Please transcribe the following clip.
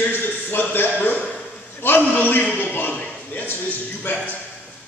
That flood that room? Unbelievable bonding. And the answer is you bet.